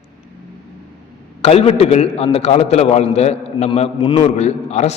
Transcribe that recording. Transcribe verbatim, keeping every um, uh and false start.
கல்வெட்டுகள் அந்த காலத்தில் வாழ்ந்த நம்ம முன்னோர்கள் அரச.